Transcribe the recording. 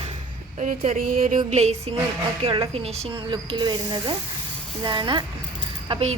ഒരു ചെറിയൊരു ഗ്ലേസിങ്ങും ഒക്കെയുള്ള ഫിനിഷിങ് ലുക്കിൽ വരുന്നത് ഇതാണ്. അപ്പോൾ.